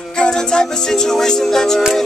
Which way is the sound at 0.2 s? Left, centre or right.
Centre.